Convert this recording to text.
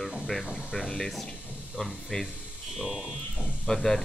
Friend list on Facebook. So for that